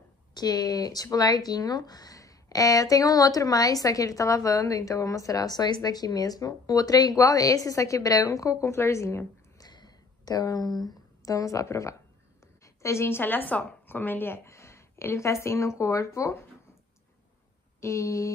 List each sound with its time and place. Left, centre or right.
0.3 s speech: left
9.6 s a sound: left
12.6 s a woman's voice: left
17.7 s speech: left